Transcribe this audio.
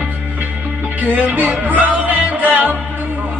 Can be brown and blue.